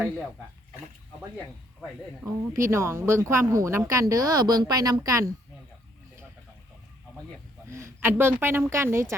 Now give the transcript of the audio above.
แล้วก็เอามาเลี้ยงไว้เลยนะ โอ้พี่น้องเบิ่งความหูนำกันเด้อเบิ่งไปนำกัน แม่นครับแต่ว่าก็ต้องเอามาเลี้ยงก่อน อันเบิ่งไปนำกันเด้อจ้ะ